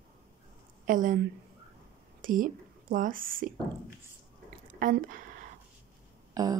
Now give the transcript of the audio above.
Ln t plus c. And.